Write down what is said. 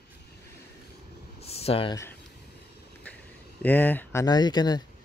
So, yeah, I know you're gonna.